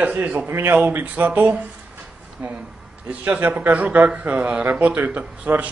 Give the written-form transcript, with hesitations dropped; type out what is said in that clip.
Я съездил, поменял углекислоту. И сейчас я покажу, как работает сварочный.